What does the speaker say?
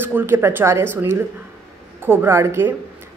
school के प्राचार्य सुनील खोबरागड़े,